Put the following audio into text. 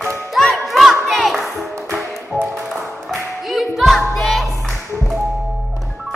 Don't drop this! You've got this!